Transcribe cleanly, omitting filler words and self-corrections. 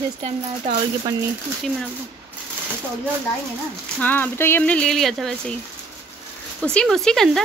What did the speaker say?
इस टाइम लाया टॉवल की पन्नी, उसी में रखो। तौलिया लाएंगे ना। हाँ अभी तो ये हमने ले लिया था वैसे ही, उसी में, उसी के अंदर।